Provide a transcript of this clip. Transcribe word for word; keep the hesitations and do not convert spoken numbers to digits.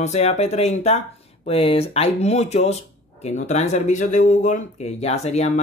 Sea P treinta, pues hay muchos que no traen servicios de Google, que ya serían más.